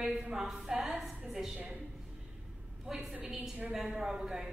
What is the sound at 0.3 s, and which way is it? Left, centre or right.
A woman's voice, centre.